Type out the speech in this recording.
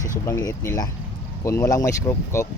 Sobrang liit nila. Kung walang microscope,